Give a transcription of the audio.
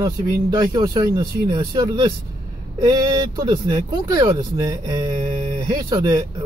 の市民代表社員の椎名義治です。ですね、今回はですね、弊社で